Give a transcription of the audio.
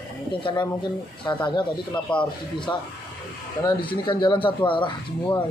Mungkin karena mungkin saya tanya tadi kenapa harus dipisah, karena di sini kan jalan satu arah semua.